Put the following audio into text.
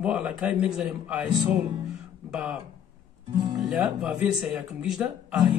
Мо аллакай мегзарем ай сол ба ля ва версия якумгишда ай.